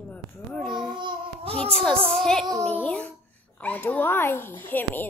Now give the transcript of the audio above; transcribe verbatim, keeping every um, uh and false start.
My brother, he just hit me. I wonder why he hit me.